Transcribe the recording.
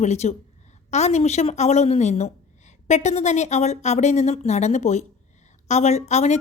വിളിച്ചു. ആ നിമിഷം അവളൊന്ന് നിന്നു. പെട്ടെന്ന് തന്നെ അവൾ അവിടെ നിന്നും നടന്നുപോയി. അവൾ അവനെ